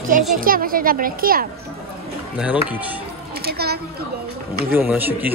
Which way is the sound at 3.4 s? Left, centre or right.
Right.